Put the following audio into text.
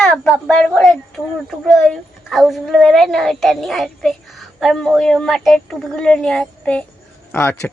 Bumper করে টুকরো টুকরো ওই কাগজগুলো বেরোয় না, ওইটা নিয়ে আসবে। আর ওই মাঠের টুপিগুলো নিয়ে আসবে। আচ্ছা।